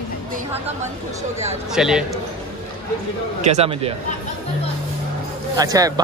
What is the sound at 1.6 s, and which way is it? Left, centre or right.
Speech, centre.